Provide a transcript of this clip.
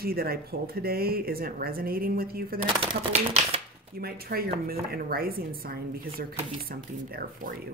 That I pull today isn't resonating with you for the next couple weeks, you might try your moon and rising sign because there could be something there for you.